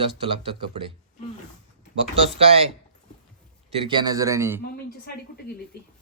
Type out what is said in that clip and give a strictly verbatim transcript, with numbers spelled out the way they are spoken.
जास्त लागतात कपडे. बघतोस काय तिरक्या नजरेने? मम्मींची साडी कुठे गेली ती?